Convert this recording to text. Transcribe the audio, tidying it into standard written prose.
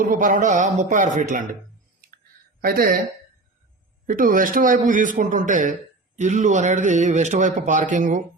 తూర్పు పరమట 36 ఫీట్లు అండి. అయితే ఇటు వెస్ట్ వైపు తీసుకుంటుంటే ఇల్లు అనేది వెస్ట్ వైపు పార్కింగు.